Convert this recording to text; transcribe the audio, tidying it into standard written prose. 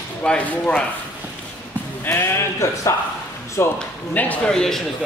Right, move around. And good, stop. So next variation is going